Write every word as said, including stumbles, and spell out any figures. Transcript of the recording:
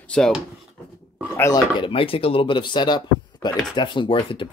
So I like it. It might take a little bit of setup, but it's definitely worth it to